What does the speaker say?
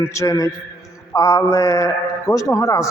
чинить. Але кожного разу,